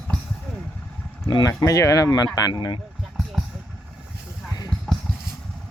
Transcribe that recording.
น้ำหนักไม่เยอะนะ ประมาณตันหนึ่ง